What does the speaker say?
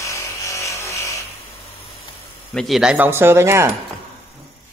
Mình chỉ đánh bóng sơ thôi nhá.